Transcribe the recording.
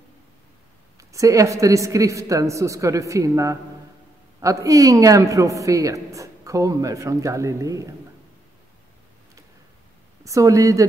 Se efter i skriften så ska du finna att ingen profet kommer från Galileen. Så lyder